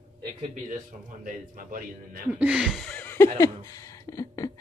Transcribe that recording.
It could be this one one day that's my buddy, and then that one. I don't know.